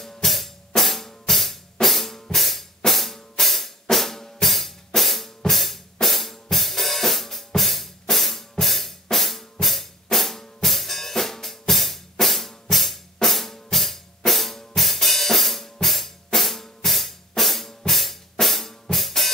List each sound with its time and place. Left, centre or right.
0.0 s drum kit: centre
17.4 s drum: centre